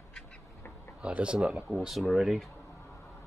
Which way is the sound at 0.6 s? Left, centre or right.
Left.